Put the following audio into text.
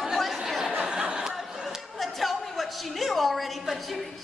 Question. So she was able to tell me what she knew already, but she